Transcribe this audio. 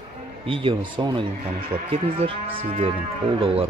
Видеоны соңына дейін тамашалап кетіңіздер. Сіздердің қолдауларыңыз.